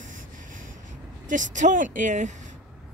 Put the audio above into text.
Just taunt you.